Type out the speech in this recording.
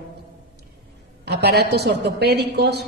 Aparatos ortopédicos.